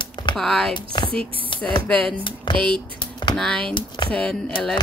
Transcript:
5, 6, 7, 8, 9, 10, 11.